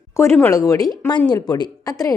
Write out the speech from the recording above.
കുരുമുളക് പൊടി, മഞ്ഞൾപ്പൊടി, അത്രയേ.